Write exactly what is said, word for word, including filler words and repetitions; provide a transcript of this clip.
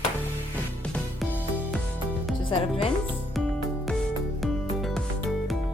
చూసారా ఫ్రెండ్స్?